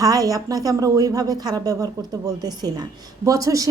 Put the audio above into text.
ভাই, আপনাকে আমরা ওইভাবে খারাপ ব্যবহার করতে বলতেছি না। বছর।